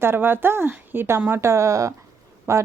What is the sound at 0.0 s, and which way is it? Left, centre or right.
A woman's voice, right.